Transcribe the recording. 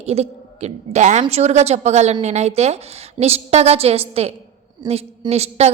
ఇది డ్యామ్ షూర్గా చెప్పగలను నేనైతే. నిష్టగా చేస్తే, నిష్టగా.